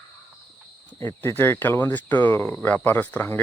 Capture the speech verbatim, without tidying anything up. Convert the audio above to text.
ಇತ್ತೀಚೆಗೆ ಕೆಲವೊಂದಿಷ್ಟು ವ್ಯಾಪಾರಸ್ಥರು ಹಾಗೆ.